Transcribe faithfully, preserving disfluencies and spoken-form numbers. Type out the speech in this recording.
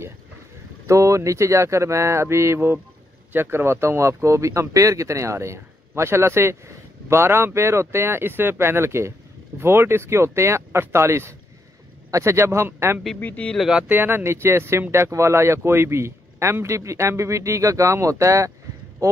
तो नीचे जाकर मैं अभी वो चेक करवाता हूँ आपको अभी अम्पेयर कितने आ रहे हैं। माशाल्लाह से बारह अम्पेयर होते हैं इस पैनल के, वोल्ट इसके होते हैं अड़तालीस। अच्छा, जब हम M P P T लगाते हैं ना नीचे सिमटेक वाला या कोई भी M T M P P T का काम होता है।